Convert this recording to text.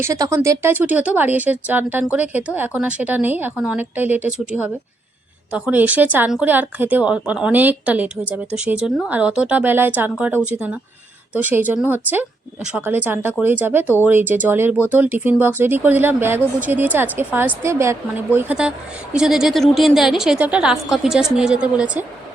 এসে তখন 1:30টায় ছুটি হতো, বাড়ি এসে চান টান করে খেত। এখন আর সেটা নেই, এখন অনেকটাই লেটে ছুটি হবে। তখন এসে চান করে আর খেতে অনেকটা লেট হয়ে যাবে। তো সেই জন্য আর অতটা বেলায় চান করাটা উচিত না। তো সেই জন্য হচ্ছে সকালে চানটা করেই যাবে। তো ওর এই যে জলের বোতল, tiffin box ready করে দিলাম, ব্যাগও গুছিয়ে দিয়েছে। আজকে first day bag মানে বই খাতা কিছু যেহেতু রুটিন দেয়নি, সেহেতু একটা rough copy just নিয়ে যেতে বলেছে।